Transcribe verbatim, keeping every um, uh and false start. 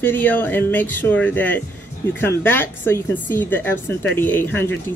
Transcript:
Video and make sure that you come back so you can see the Epson thirty-eight hundred.